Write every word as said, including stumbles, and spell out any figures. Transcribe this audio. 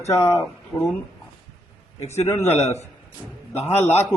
कडून ॲक्सिडेंट झाल्यास दहा लाख.